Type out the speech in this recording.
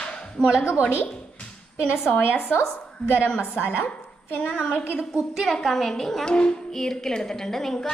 മുളക് പൊടി, പിന്നെ സോയാ സോസ്, ഗരം മസാല. പിന്നെ നമ്മൾക്കിത് കുത്തി വെക്കാൻ വേണ്ടി ഞാൻ ഈർക്കിലെടുത്തിട്ടുണ്ട്. നിങ്ങൾക്ക്